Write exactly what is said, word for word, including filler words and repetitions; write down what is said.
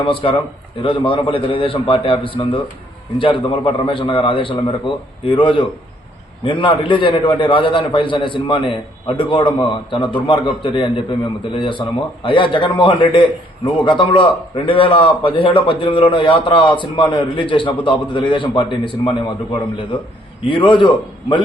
నమస్కారం. ఈరోజు Madanapalle Telugu Desam party office నందు ఇన్ఛార్జ్ దొమ్మలపాటి రమేష్ అన్న గారి ఆదేశాల మేరకు ఈరోజు నిన్న రిలీజ్ అయినటువంటి రాజధాని ఫైల్స్ అనే సినిమాని అడ్డుకోవడం చాలా దుర్మార్గపు చర్య అని చెప్పి మేము తెలియజేస్తున్నాము. అయ్యా జగన్మోహన్ రెడ్డి, నువ్వు గతంలో రెండు వేల పదిహేడు పద్దెనిమిదిలోనూ యాత్ర సినిమాని రిలీజ్ చేసినప్పుడు అప్పుడు తెలుగుదేశం పార్టీని సినిమాని ఏం అడ్డుకోవడం లేదు. ఈ రోజు మళ్ళీ.